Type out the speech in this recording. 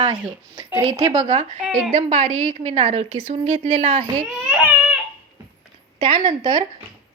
आहे. तर इथे बघा, एकदम बारीक मी नारळ किसून घेतलेला आहे. त्यानंतर.